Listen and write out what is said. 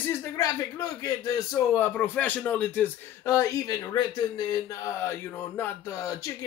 This is the graphic. Look, it is so professional. It is even written in, you know, not chicken.